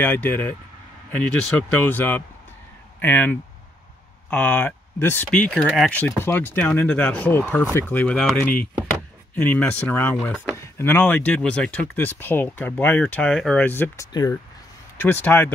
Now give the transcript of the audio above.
I did it. And you just hook those up, and this speaker actually plugs down into that hole perfectly without any messing around with. And then all I did was I took this pulk, I wire tie, or I zipped or twist tied the